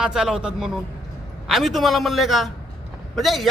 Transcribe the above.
नाचायला होतात म्हणून. आम्ही तुम्हाला म्हणले का? म्हणजे.